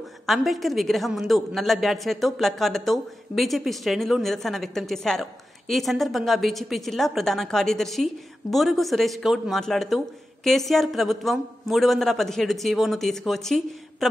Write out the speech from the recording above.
అంబేద్కర్ విగ్రహం ముందు నల్ల బ్యాడ్జీలతో, ప్లకార్డులతో బీజేపీ శ్రేణులు నిరసన వ్యక్తం చేశారు. ఈ సందర్భంగా బీజేపీ జిల్లా ప్రధాన కార్యదర్శి బూరుగు సురేష్ గౌడ్ మాట్లాడుతూ కేసీఆర్ ప్రభుత్వం 317 జీవోను తీసుకువచ్చి